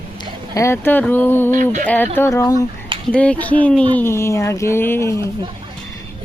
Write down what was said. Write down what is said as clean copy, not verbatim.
এত রূপ এত রং দেখিনি আগে।